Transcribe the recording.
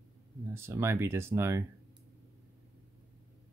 So maybe there's no